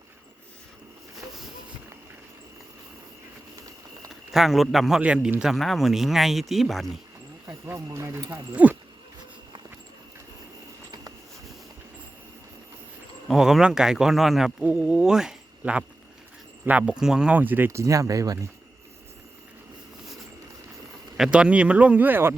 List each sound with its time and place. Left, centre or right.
4.3 s a man's voice: centre
7.4 s speech: right
13.2 s speech: centre
14.6 s speech: centre
17.3 s speech: right
17.7 s speech: right
21.2 s speech: centre; by 22.4 s right